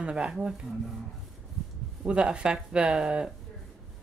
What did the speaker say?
On the back, look. Oh no. Will that affect the?